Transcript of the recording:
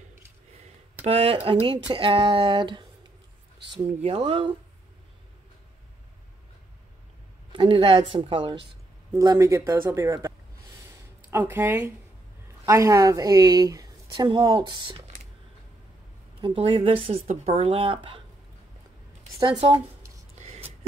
But I need to add some yellow. I need to add some colors. Let me get those. I'll be right back. Okay. I have a Tim Holtz, I believe this is the burlap stencil.